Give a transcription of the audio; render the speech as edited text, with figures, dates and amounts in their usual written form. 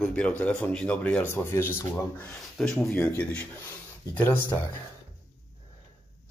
Odbierał telefon, dzień dobry, Jarosław Jerzy, słucham. To już mówiłem kiedyś. I teraz tak.